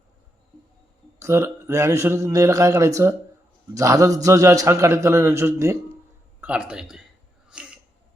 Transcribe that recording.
तर ज्ञानेश्वरी नेला काय करायचं? जहाजाचं ज्या छान काढायचं त्याला ज्ञानेश्वरी ने काढता येते.